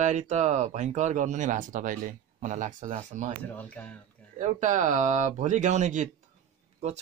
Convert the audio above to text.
तयारी त भयङ्कर गर्नु नै भएको छ तपाईँले, मलाई लाग्छ जहाँसम्म, होइन? हजुर, हल्का हल्का। एउटा भोलि गाउने गीतको।